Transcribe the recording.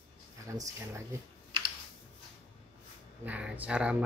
Kita akan scan lagi. Nah, cara